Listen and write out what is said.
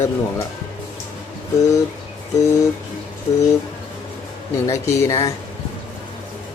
ริ่มหน่วงแล้ว ปึ๊บปึ๊บปึ๊บ1 นาทีนะ